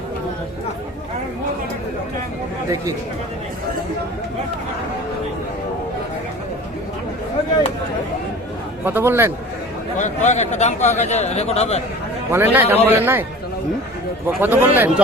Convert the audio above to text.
দেখি। কত বললেন? কয়েক একটা দাম কয়েক আছে, রেকর্ড হবে। বলেন নাই, দাম বলেন নাই। কত বললেন?